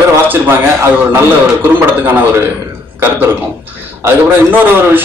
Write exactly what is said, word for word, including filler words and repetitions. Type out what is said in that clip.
பேர் வாசிச்சிருப்பாங்க. அது ஒரு நல்ல ஒரு குறும்படத்துக்கான ஒரு கருத்து இருக்கும். அதுக்கப்புறம் இன்னொரு ஒரு விஷயம்.